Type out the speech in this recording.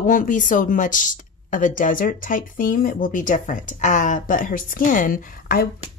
It won't be so much of a desert type theme. It will be different. But her skin, I